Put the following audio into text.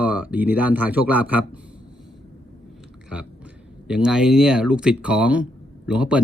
ดีในด้านทางโชคลาภครับ ครับ ยังไงเนี่ยลูกศิษย์ของหลวงพ่อเปิ่น